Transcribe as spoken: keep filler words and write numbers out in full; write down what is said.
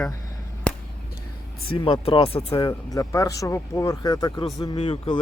Ці матраси — це для першого поверху, я так розумію, коли.